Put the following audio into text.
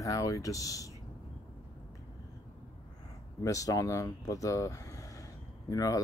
Howie just missed on them, but you know how